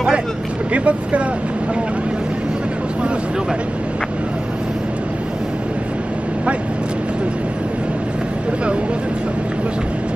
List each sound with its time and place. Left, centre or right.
0.7 s speech: right